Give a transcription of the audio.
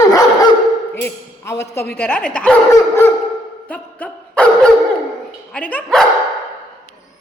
ए, आवाज कमी करा, नाही तर गप गप. अरे गप.